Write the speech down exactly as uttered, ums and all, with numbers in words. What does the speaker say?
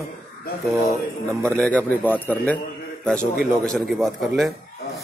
तो नंबर लेके अपनी बात कर ले, पैसों की लोकेशन की बात कर ले।